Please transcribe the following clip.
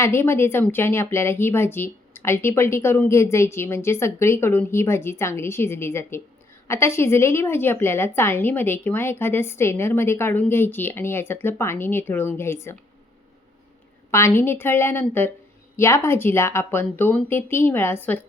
आधीमध्ये चमच्याने आपल्याला ही भाजी आलटीपलटी करून घेत जायची, म्हणजे सगळीकडून ही भाजी चांगली शिजली जाते. आता शिजलेली भाजी आपल्याला चाळणीमध्ये किंवा एखाद्या स्ट्रेनरमध्ये काढून घ्यायची आणि याच्यातलं पाणी निथळून घ्यायचं. पाणी निथळल्यानंतर या भाजीला आपण 2 ते 3 वेळा स्वच्छ